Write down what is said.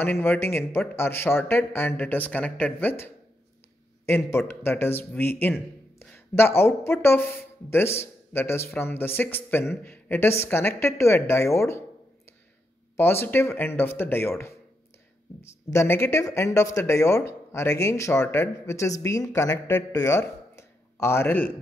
Non-inverting input are shorted and it is connected with input, that is Vin. The output of this, that is from the sixth pin, it is connected to a diode, positive end of the diode. The negative end of the diode are again shorted, which is being connected to your RL.